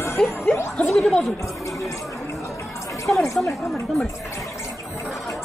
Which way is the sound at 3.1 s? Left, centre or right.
Centre.